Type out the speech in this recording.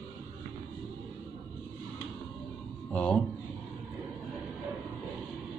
اهو.